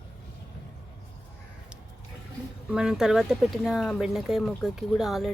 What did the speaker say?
మనం తర్వాత పెట్టిన బెండకాయ మొక్కకి కూడా ఆల్రెడీ.